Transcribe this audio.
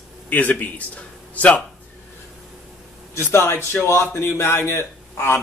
is a beast. So, just thought I'd show off the new magnet. I'm